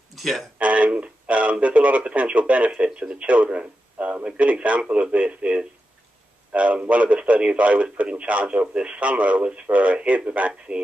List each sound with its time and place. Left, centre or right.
0.1 s speech: centre
0.6 s a man's voice: right